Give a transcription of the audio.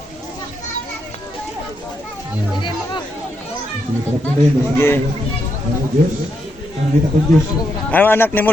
Sige, palap na yun. Sige. Ano, Diyos? Ano kita ko Diyos? Ay, anak nimo.